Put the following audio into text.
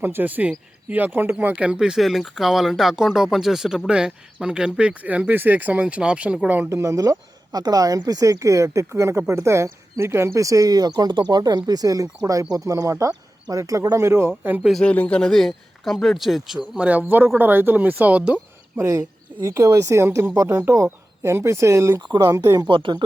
Open చేసి ఈ అకౌంట్కి మాకు ఎన్పిసిఐ లింక్ కావాలంటే అకౌంట్ ఓపెన్ చేసేటప్పుడే మనకి ఎన్పిసిఐకి సంబంధించిన ఆప్షన్ కూడా ఉంటుంది. అందులో అక్కడ ఎన్పిసిఐకి టిక్ కనుక పెడితే మీకు ఎన్పిసిఐ అకౌంట్తో పాటు ఎన్పిసిఐ లింక్ కూడా అయిపోతుంది అనమాట. మరి ఇట్లా కూడా మీరు ఎన్పిసిఐ లింక్ అనేది కంప్లీట్ చేయొచ్చు. మరి ఎవ్వరు కూడా రైతులు మిస్ అవ్వద్దు. మరి ఈకేవైసీ ఎంత ఇంపార్టెంటో ఎన్పిసిఐ లింక్ కూడా అంతే ఇంపార్టెంట్.